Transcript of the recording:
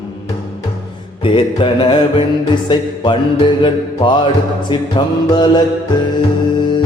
தேத்தன வெண்டிசை வண்டுகள் பாடு சிற்றம்பலத்து.